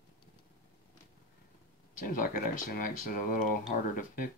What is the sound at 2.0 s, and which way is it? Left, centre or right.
Speech, left.